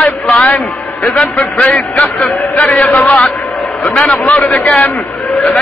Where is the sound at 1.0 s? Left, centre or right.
Centre.